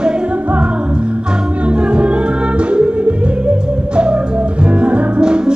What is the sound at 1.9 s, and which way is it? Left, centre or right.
Music, right.